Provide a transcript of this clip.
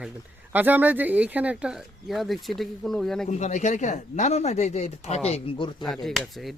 থাকবেন। আচ্ছা, আমরা যে এইখানে একটা ইয়া দেখছি, এটা কি কোনো ইয়া নাকি? কোনখানে? এখানে? না না না, এটা থাকে, গরু থাকে। না, ঠিক আছে।